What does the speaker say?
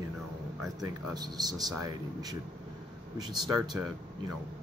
I think us as a society, we should start to, you know,